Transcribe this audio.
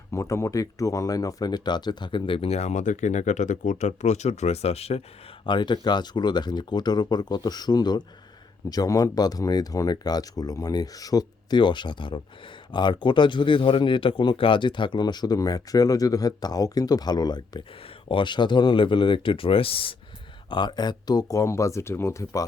মোটামুটি একটু অনলাইন অফলাইনে টাচে থাকেন, দেখবেন যে আমাদের কেনাকাটাতে কোটার প্রচুর ড্রেস আসছে। আর এটা কাজগুলো দেখেন যে কোটার উপর কত সুন্দর জমাট বাঁধানো এই ধরনের কাজগুলো, মানে সত্যি অসাধারণ। আর কোটা যদি ধরেন যে এটা কোনো কাজই থাকলো না, শুধু ম্যাটেরিয়ালও যদি হয় তাও কিন্তু ভালো লাগবে। অসাধারণ লেভেলের একটি ড্রেস, আর এত কম বাজেটের মধ্যে।